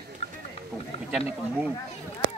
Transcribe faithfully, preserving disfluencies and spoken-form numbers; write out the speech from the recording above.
Kung chân này cũng mu.